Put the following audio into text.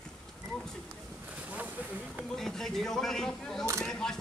1 treetje go, Perry.